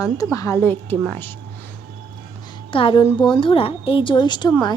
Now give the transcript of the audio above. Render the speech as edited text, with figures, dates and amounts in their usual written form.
ভালো একটি মাস। কারণ বন্ধুরা, এই জ্যৈষ্ঠ মাস।